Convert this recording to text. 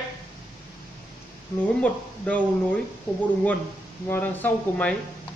Nối một đầu nối của bộ đầu nguồn vào đằng sau của máy.